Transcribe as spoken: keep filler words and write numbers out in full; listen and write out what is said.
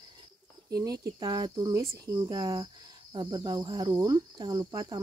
Ini kita tumis hingga berbau harum. Jangan lupa tambah.